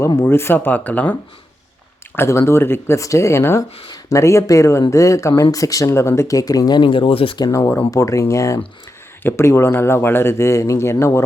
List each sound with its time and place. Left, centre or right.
0.2 s speech: left
2.1 s speech: left
5.9 s speech: left
7.4 s speech: left